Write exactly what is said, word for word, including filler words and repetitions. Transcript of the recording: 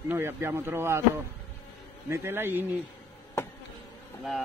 Noi abbiamo trovato nei telaini la